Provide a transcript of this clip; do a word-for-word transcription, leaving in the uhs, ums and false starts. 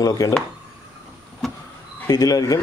ഒക്കെ ഉണ്ട്. ഇതിലായിരിക്കും.